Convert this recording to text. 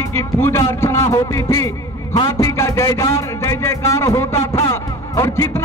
की पूजा अर्चना होती थी, हाथी का जय जयकार होता था और जितना।